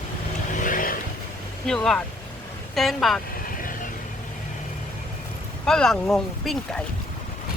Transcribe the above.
1 บาท 10 บาท ฝรั่งงงปิ้งไก่